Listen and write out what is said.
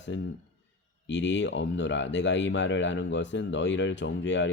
쓴 일이 없노라. 내가 이 말을 하는 것은 너희를 정죄하려.